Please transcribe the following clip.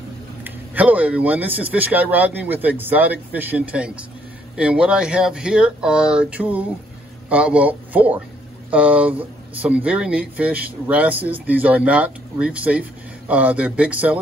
Hello everyone, this is Fish Guy Rodney with Exotic Fish and Tanks. And what I have here are four of some very neat fish, wrasses. These are not reef safe. They're big sellers.